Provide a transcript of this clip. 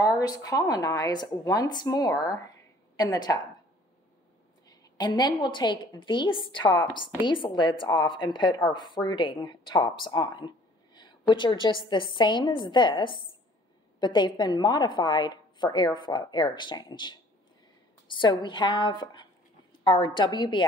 Jars colonize once more in the tub. And then we'll take these tops, these lids off and put our fruiting tops on, which are just the same as this, but they've been modified for airflow, air exchange. So we have our WBS.